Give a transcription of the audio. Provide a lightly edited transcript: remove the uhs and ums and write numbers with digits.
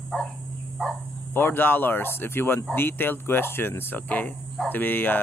$4 if you want detailed questions, okay, to be